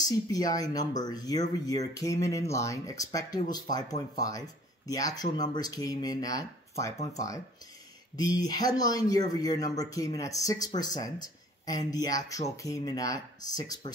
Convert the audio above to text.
CPI numbers year over year came in in line. Expected was 5.5. The actual numbers came in at 5.5. The headline year over year number came in at 6%, and the actual came in at 6%.